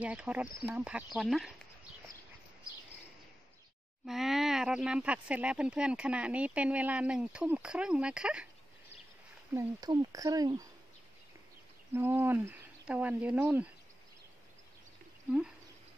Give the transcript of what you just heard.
ยายขอรดน้ำผักก่อนนะ มารดน้ำผักเสร็จแล้วเพื่อนๆขณะนี้เป็นเวลา 1 ทุ่มครึ่งนะคะ 1 ทุ่มครึ่ง นู่นตะวันอยู่นู่น